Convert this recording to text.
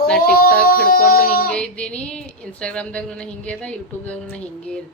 ನಾ tick talk ಹಿಡ್ಕೊಂಡು ಹಿಂಗೆ ಇದ್ದೀನಿ, ಇನ್ಸ್ಟಾಗ್ರಾಮ್ದಾಗೂ ನಾ ಹಿಂಗೆ ಅದ, ಯೂಟ್ಯೂಬ್ದಾಗೂ ನಾ ಹಿಂಗೆ ಇರ್ತೀನಿ.